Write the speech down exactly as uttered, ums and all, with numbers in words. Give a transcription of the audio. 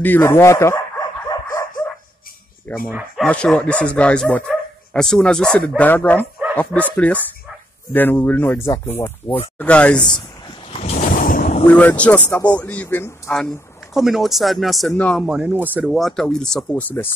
Deal with water. Yeah, man. Not sure what this is, guys, but as soon as we see the diagram of this place, then we will know exactly what was. Guys, we were just about leaving and coming outside, me I said, no, man, you know, say the water wheel is supposed to be.